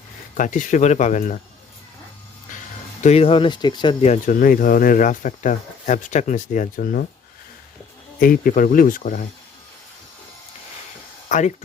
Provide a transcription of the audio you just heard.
Curtis পেপারে পাবেন না। তো এই ধরনের টেক্সচার দেওয়ার জন্য, এই ধরনের রাফ একটা অ্যাবস্ট্রাক্টনেস দেওয়ার জন্য এই পেপারগুলো ইউজ করা হয়। আরেকটু।